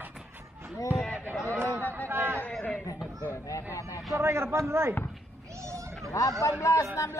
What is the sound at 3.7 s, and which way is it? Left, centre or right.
Vehicle, left.